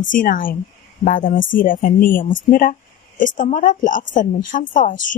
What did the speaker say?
عام بعد مسيرة فنية مثمرة استمرت لأكثر من 25.